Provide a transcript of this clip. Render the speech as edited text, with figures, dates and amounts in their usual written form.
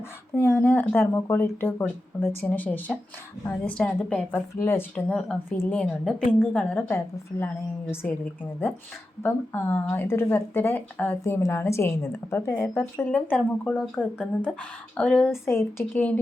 അപ്പോൾ ഞാൻ തെർമോക്കോൾ ഇട്ട് വെച്ചതിന് ശേഷം ജസ്റ്റ് അതിനകത്ത് പേപ്പർ ഫ്രില്ല് വെച്ചിട്ടൊന്ന് ഫില്ല് ചെയ്യുന്നുണ്ട്. Pink colour paper ഫ്രില്ലാണ് ഞാൻ യൂസ് ചെയ്തിരിക്കുന്നത്. അപ്പം ഇതൊരു ബർത്ത്ഡേ തീമിലാണ് ചെയ്യുന്നത്. അപ്പോൾ പേപ്പർ ഫ്രില്ലും തെർമോക്കോളും ഒക്കെ വെക്കുന്നത് ഒരു സേഫ്റ്റിക്ക് വേണ്ടി.